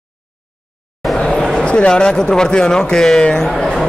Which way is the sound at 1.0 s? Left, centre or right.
Centre.